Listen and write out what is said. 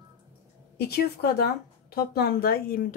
İki yufkadan toplamda 24.